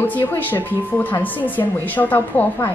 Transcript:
油机会使皮肤弹性纤维受到破坏。